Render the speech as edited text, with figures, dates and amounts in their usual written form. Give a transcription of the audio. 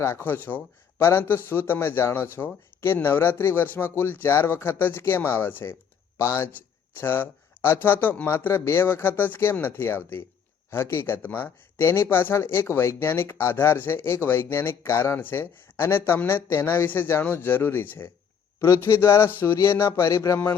રાખો છો, પરંતુ શું તમે જાણો છો કે નવરાત્રિ વર્ષમાં કુલ 4 વખત જ કેમ આવે છે? 5, 6 અથવા તો માત્ર 2 વખત જ કેમ નથી આવતી? હકીકતમાં તેની પાછળ એક વૈજ્ઞાનિક આધાર છે, એક વૈજ્ઞાનિક કારણ છે અને તમને તેના વિશે જાણવું જરૂરી છે. પૃથ્વી દ્વારા સૂર્યના પરિભ્રમણ.